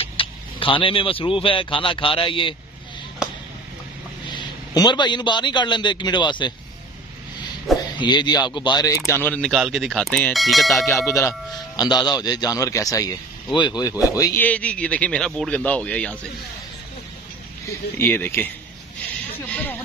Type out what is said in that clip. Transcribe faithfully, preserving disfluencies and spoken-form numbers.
खाने में मसरूफ है, खाना खा रहा है ये। उमर भाई, इन्हें बाहर नहीं काट लेंगे एक मिनट वास्ते? ये जी आपको बाहर एक जानवर निकाल के दिखाते हैं, ठीक है, ताकि आपको जरा अंदाजा हो जाए जानवर कैसा ही है। ओए होए होए होए, ये जी, ये देखिए, मेरा बूट गंदा हो गया यहाँ से, ये देखें।